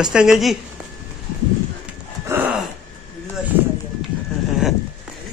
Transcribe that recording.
नमस्ते अंकल जी।